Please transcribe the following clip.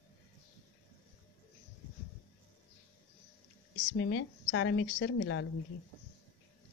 इसमें मैं सारा मिक्सचर मिला लूँगी।